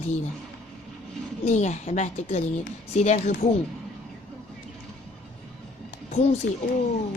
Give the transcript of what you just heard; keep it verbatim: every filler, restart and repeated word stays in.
ทีนะ นี่ไง เห็นไหมจะเกิดอย่างนี้ สีแดงคือพุ่ง พุ่งสีโอ้